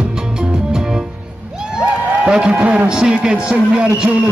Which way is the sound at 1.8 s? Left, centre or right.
Centre.